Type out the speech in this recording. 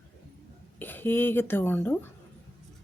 ಹೀಗೆ ತಗೊಂಡು.